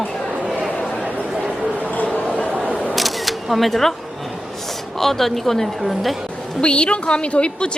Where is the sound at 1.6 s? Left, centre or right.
Right.